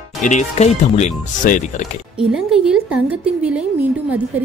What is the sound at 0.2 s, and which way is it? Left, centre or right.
Speech, left.